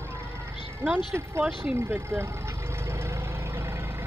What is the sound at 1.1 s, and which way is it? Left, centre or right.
Speech, right.